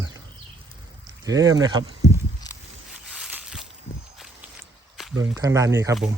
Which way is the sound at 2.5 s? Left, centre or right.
Centre.